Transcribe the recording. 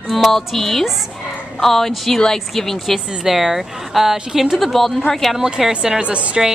Maltese. Oh, and she likes giving kisses there. She came to the Baldwin Park Animal Care Center as a stray.